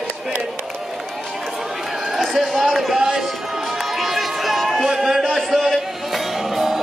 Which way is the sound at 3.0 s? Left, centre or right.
Centre.